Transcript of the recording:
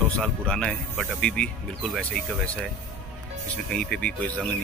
100 साल पुराना है, बट अभी भी बिल्कुल वैसा ही का वैसा है। इसमें कहीं पे भी कोई जंग नहीं।